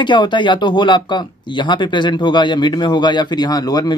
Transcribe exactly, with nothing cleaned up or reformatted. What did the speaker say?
क्या होता है, या तो होल आपका यहाँ पे प्रेजेंट होगा या मिड में होगा या फिर यहाँ लोअर में।